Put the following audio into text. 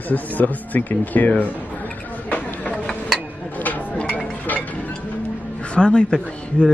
This is so stinking cute. You find like the cutest.